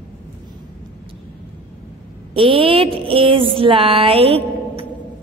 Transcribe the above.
8 is like